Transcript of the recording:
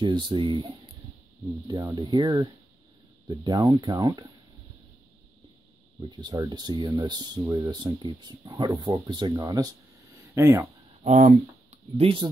Is the, move down to here, the Downcount, which is hard to see in this way this thing keeps autofocusing on us. Anyhow, these are